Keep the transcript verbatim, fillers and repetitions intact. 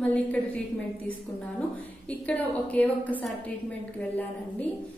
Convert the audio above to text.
మళ్ళీ ఇక్కడ ట్రీట్మెంట్ తీసుకున్నాను. ఇక్కడ ఒకే ఒక్కసారి ట్రీట్మెంట్కి వెళ్ళానండి.